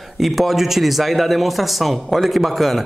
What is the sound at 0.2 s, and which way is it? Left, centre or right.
Speech, centre.